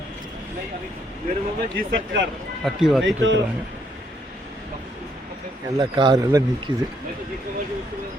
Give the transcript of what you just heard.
பட்டி பார்த்துட்டு இருக்கிறாங்க. எல்லா கார் எல்லாம் நிற்கிது.